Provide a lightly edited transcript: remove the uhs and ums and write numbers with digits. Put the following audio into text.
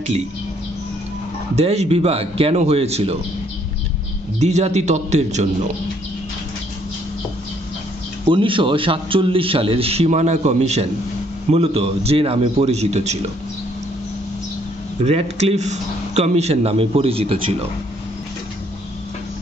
অ্যাটলি। দেশ বিভাগ কেন হয়েছিল? দ্বিজাতি তত্ত্বের জন্য। 1947 সালের সীমানা কমিশন মূলত যে নামে পরিচিত ছিল? র্যাডক্লিফ কমিশন নামে পরিচিত ছিল।